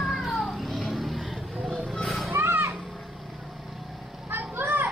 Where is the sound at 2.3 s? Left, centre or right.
Right.